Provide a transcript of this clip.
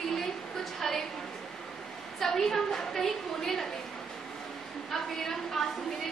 पीले, कुछ हरे भी। सभी रंग अब कहीं खोने लगे हैं। अब बेरंग आंसू मेरे।